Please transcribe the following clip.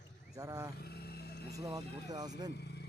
যারা মুর্শিদাবাদ ঘুরতে আসবেন।